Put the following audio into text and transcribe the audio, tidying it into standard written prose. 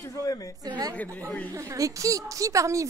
Toujours aimé. C'est vrai? Oui. Et qui parmi